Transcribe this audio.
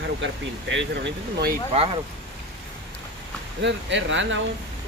Pájaro carpintero, dice Ronito, no hay pájaro. Es rana, vos.